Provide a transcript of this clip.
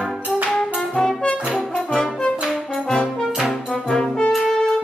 (no speech)